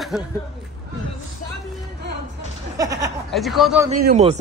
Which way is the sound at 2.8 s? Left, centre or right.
Centre.